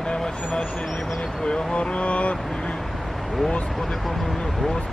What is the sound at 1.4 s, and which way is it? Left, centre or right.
Speech, left.